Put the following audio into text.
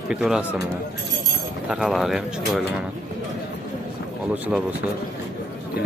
Ketaverasizlar mana. Taqalari ham chiroyli mana. Oluvchilar bo'lsa.